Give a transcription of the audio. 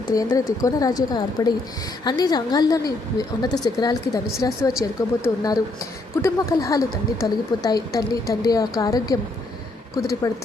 త్రేంద్ర త్రికోణ రాజుగా ఏర్పడి అన్ని రంగాల్లోని ఉన్నత శిఖరాలకి ధనుసు రాశి వారు చేరుకోబోతూ ఉన్నారు. కుటుంబ కలహాలు అన్ని తొలగిపోతాయి. తండ్రి యొక్క ఆరోగ్యం కుదిరిపడుతుంది.